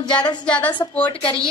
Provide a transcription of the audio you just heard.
ज़्यादा से ज़्यादा सपोर्ट करिए।